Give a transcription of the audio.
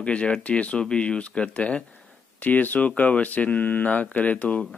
की जगह TSO भी यूज़ करते हैं। TSO का वैसे ना करे तो।